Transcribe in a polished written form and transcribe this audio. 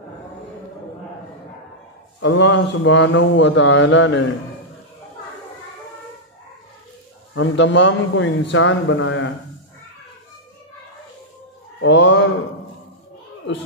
अल्लाह सुब्हानहू व तआला ने हम तमाम को इंसान बनाया और।